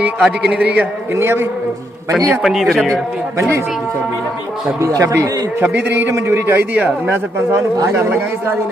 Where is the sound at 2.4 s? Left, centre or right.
Centre.